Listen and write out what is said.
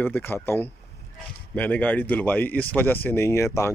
दिखाता हूँ, मैंने गाड़ी धुलवाई इस वजह से नहीं है।